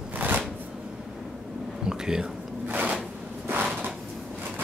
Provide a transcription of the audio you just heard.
Okay.